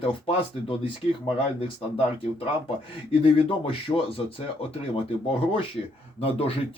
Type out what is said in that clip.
Впасти до низьких моральних стандартів Трампа, і невідомо, що за це отримати, бо гроші на дожиття.